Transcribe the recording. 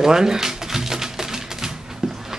One.